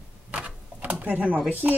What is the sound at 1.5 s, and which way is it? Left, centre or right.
Speech, right.